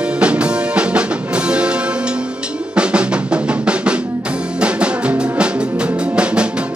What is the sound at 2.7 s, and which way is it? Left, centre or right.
Drum, centre.